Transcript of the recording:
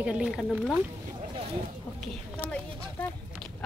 Ka link kan ym long. Okay.